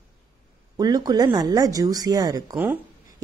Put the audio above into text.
உள்ளுக்குள்ளே நல்லா ஜூஸியாக இருக்கும்.